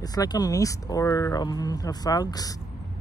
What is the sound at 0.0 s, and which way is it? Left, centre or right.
Speech, centre.